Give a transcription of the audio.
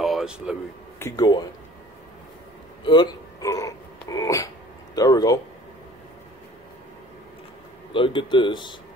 Guys, let me keep going. There we go. Let's get this.